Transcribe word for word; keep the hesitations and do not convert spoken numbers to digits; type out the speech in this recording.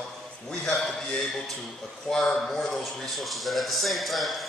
We have to be able to acquire more of those resources and at the same time